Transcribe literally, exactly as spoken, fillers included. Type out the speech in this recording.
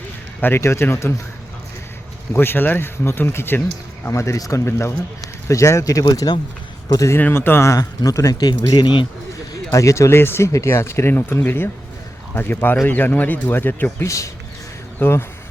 আর এটা হচ্ছে নতুন গোশালার নতুন কিচেন আমাদের ইস্কন বৃন্দাবন। তো যাই হোক, যেটি বলছিলাম, প্রতিদিনের মতো নতুন একটি ভিডিও নিয়ে আজকে চলে এসেছি। এটি আজকের এই নতুন ভিডিও, আজকে বারোই জানুয়ারি দু হাজার চব্বিশ। তো।